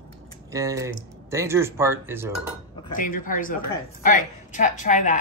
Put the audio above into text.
Yay. Dangerous part is over. Okay. Danger part is over. Okay. All right, try that.